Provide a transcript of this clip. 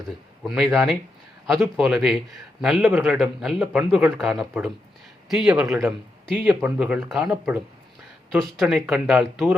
உண்மைதானே? அதுபோலவே நல்லவர்களிடம் நல்ல பண்புகள் காணப்படும், தீயவர்களிடம் தீய பண்புகள் காணப்படும். துஷ்டனை கண்டால் தூர.